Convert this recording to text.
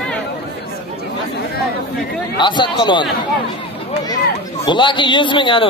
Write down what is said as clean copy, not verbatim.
Asad polvon. Bularki 100 ming ana.